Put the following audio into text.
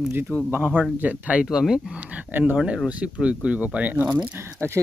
যিটো বাঁহৰ ঠাইতো আমি এনেধৰণে ৰছী প্ৰয়োগ কৰিব পাৰিম। আমি সেই।